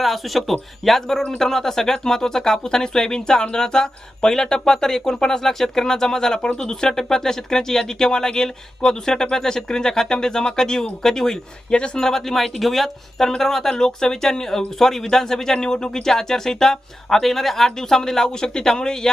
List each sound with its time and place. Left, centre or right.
0.0 s speech: centre
1.0 s speech: centre
12.4 s speech: centre; by 19.1 s left